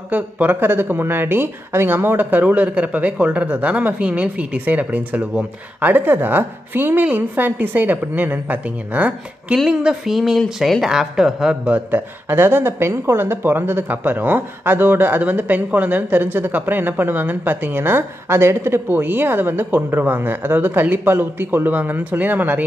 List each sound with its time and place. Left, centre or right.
0.1 s speech: right
9.7 s speech: centre
11.7 s speech: right